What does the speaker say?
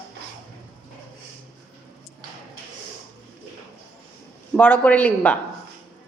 বড় করে লিখবা।